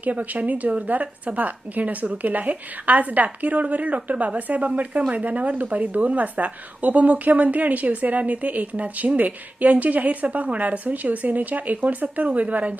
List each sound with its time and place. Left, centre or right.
0.0 s a woman's voice: right